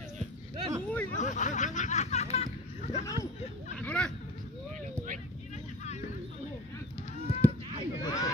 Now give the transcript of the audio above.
เอาเลย